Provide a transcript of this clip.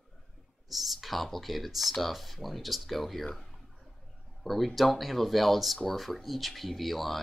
This is complicated stuff. Let me just go here. Where we don't have a valid score for each PV line.